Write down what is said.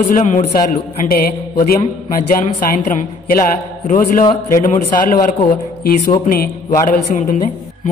రోజులో 3 సార్లు అంటే ఉదయం, మధ్యాహ్నం, సాయంత్రం ఇలా రోజులో 2-3 సార్లు వరకు ఈ సోప్ని వాడవలసి ఉంటుంది.